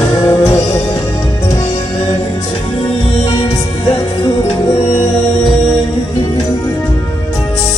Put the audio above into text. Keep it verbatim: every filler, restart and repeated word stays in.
Many dreams that flew away.